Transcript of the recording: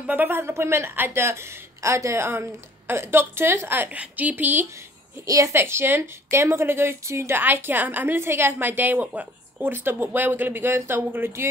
My brother has an appointment at the doctor's at GP ear section. Then we're gonna go to the IKEA. I'm gonna tell you guys my day, what all the stuff, where we're gonna be going, stuff we're gonna do.